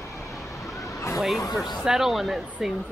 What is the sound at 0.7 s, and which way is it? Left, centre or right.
Vehicle, left.